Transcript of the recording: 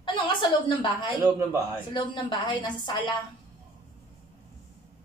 Ano nga, sa loob ng bahay? Sa loob ng bahay. Sa loob ng bahay, nasa sala.